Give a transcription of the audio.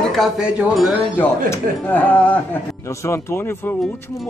Do café de Rolândia, ó. O seu Antônio foi o último.